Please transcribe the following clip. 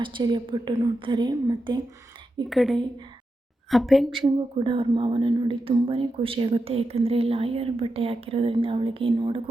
ಆಶ್ಚರ್ಯಪಟ್ಟು ನೋಡ್ತಾರೆ. ಮತ್ತು ಈ ಕಡೆ ಅಪೇಕ್ಷೆಗೂ ಕೂಡ ಅವ್ರ ಮಾವನ ನೋಡಿ ತುಂಬಾ ಖುಷಿಯಾಗುತ್ತೆ. ಏಕೆಂದರೆ ಲಾಯರ್ ಬಟ್ಟೆ ಹಾಕಿರೋದ್ರಿಂದ ಅವಳಿಗೆ ನೋಡೋಕ್ಕೂ.